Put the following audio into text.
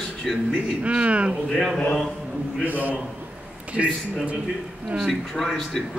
Christian means. Og det er hva ordet da kristne betyr. See, Christ in